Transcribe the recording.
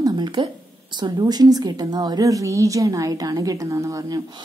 നമ്മൾക്ക് സൊല്യൂഷൻസ് കിട്ടുന്ന ഒരു റീജിയൺ ആയിട്ടാണ് കിട്ടുന്നതെന്ന് പറഞ്ഞു.